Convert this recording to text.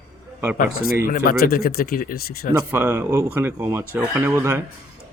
Per person এই মানে বাচ্চাদের ক্ষেত্রে কি রেস্ট্রিকশন? না, ওখানে কম আছে, ওখানে বোধ হয়।